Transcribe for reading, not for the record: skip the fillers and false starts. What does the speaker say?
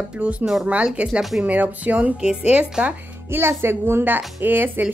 Plus normal, que es la primera opción, que es esta, y la segunda es el